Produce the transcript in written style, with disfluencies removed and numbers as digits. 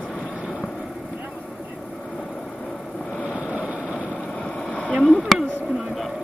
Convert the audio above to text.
Я могу, пожалуйста, спиной? Да.